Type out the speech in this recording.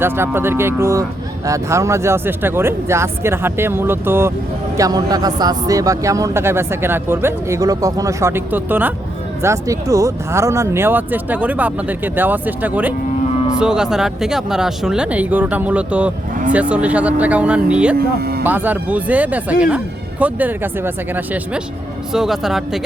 Just আপনাদেরকে একটু ধারণা দেওয়ার চেষ্টা করে যে আজকের হাটে মূলত কেমন টাকা চাচ্ছে বা কেমন টাকায় বেচা কেনা করবে, এগুলো কখনো সঠিক তথ্য না। জাস্ট একটু ধারণা নেওয়ার চেষ্টা করি বা আপনাদেরকে দেওয়ার চেষ্টা করি। চৌগাছার হাট থেকে আপনারা শুনলেন এই গরুটা মূলত 46,000 টাকা ওনার নিয়ে বাজার বুঝে বেচা কেনা, খদ্দেরের কাছে বেচা কেনা শেষমেশ চৌগাছার হাট থেকে।